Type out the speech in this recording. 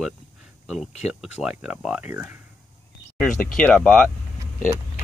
What little kit looks like that I bought here. Here's the kit I bought. It